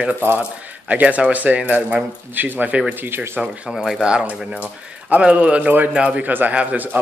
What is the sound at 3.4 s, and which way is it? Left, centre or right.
Speech, centre.